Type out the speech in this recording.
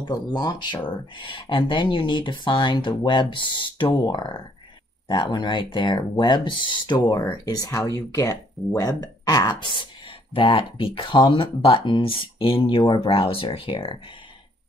The launcher, and then you need to find the web store. That one right there, web store, is how you get web apps that become buttons in your browser here.